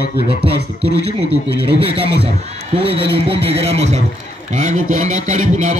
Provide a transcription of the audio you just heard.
Pastor toroche omonto okoinyora obeke amasabo, kogoika nyomba ombekere amasabo. Naye ngokoanda karibu na.